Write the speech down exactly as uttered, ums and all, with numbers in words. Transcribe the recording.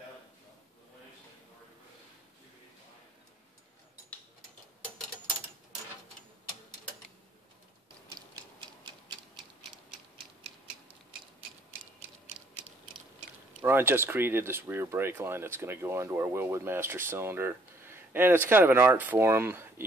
Ron just created this rear brake line that's going to go onto our Wilwood master cylinder, and it's kind of an art form.